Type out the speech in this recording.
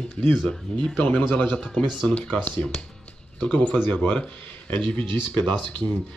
Lisa. E pelo menos ela já tá começando a ficar assim, ó. Então o que eu vou fazer agora é dividir esse pedaço aqui em